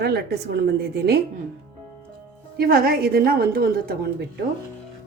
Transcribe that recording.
ಲಟ್ಟಿಸ್ಕೊಂಡು ಬಂದಿದ್ದೀನಿ. ಇವಾಗ ಇದನ್ನು ಒಂದು ಒಂದು ತಗೊಂಡ್ಬಿಟ್ಟು.